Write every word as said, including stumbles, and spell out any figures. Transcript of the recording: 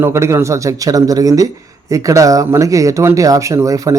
ఒకటికి రెండు సార్లు చెక్ చేయడం జరిగింది. ఇక్కడ మనకి ఎటువంటి ఆప్షన్ వైఫ్ అనేది.